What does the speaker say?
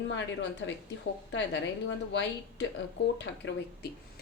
ಮಾಡಿರುವಂಥ ವ್ಯಕ್ತಿ ಹೋಗ್ತಾ ಇದ್ದಾರೆ. ಇಲ್ಲಿ ಒಂದು ವೈಟ್ ಕೋಟ್ ಹಾಕಿರೋ ವ್ಯಕ್ತಿ.